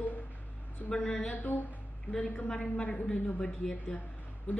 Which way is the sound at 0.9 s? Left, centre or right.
Centre.